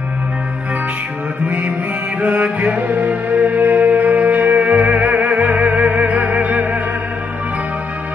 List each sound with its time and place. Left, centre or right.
2.2 s music: right